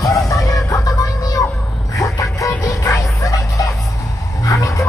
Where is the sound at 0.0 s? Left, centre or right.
Left.